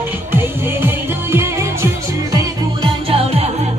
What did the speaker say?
黑黑黑的夜，城市被孤单照亮。